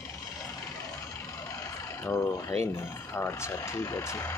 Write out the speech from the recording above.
ଓ, ହେଇନି। ଆଚ୍ଛା, ଠିକ୍ ଅଛି।